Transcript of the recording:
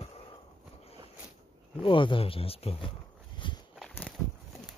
Oh, there it is, but.